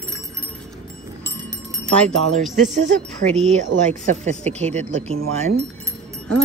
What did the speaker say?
$5. This is a pretty, like, sophisticated looking one. I